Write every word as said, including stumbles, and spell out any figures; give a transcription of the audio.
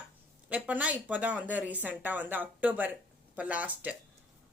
எப்போனா இப்போ தான் வந்து ரீசெண்டாக வந்து அக்டோபர் இப்போ லாஸ்ட்டு.